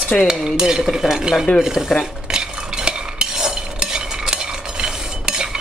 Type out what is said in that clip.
இது எடுத்துருக்கிறேன், லட்டு எடுத்துருக்கிறேன்.